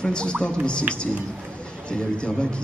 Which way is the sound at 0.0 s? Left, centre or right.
Centre.